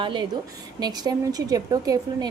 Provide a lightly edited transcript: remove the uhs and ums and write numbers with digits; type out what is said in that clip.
రాలేదు. Next time నుంచి Zepto కేఫ్లో నేను.